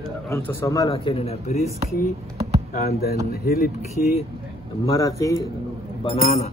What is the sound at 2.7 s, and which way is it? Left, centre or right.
Speech, left.